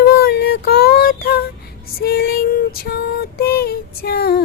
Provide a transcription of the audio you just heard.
কথা সিলিং ছুঁতে চায়।